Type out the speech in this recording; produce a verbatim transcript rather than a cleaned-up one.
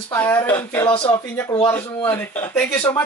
Inspiring, filosofinya keluar semua nih. Thank you so much.